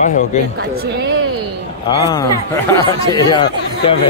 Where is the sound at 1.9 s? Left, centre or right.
Centre.